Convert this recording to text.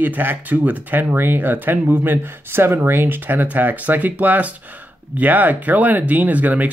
Attack 2 with 10 movement, 7 range, 10 attack, Psychic Blast. Yeah, Karolina Dean is going to make